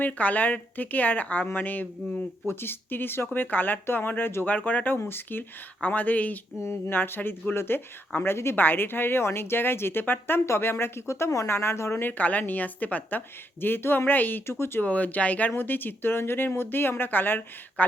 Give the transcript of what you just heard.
Colour থেকে আর মানে 25-30 রকমের কালার তো আমরা জোগাড় করাটাও মুশকিল আমাদের এই নার্সারিগুলোতে। আমরা যদি বাইরে ঠাইরে অনেক জায়গায় যেতে পারতাম, তবে আমরা কী করতাম, নানা ধরনের কালার নিয়ে আসতে পারতাম। যেহেতু আমরা এইটুকু জায়গার মধ্যেই, চিত্তরঞ্জনের মধ্যেই আমরা কালার।